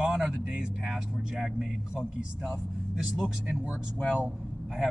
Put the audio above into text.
Gone are the days past where Jag made clunky stuff. This looks and works well. I have